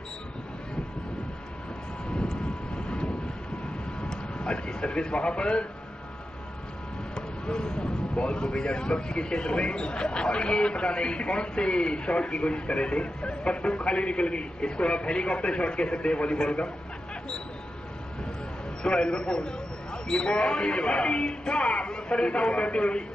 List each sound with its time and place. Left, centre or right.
2.0 s vehicle: left
4.0 s a sound: centre
7.2 s speech: centre
18.8 s speech: left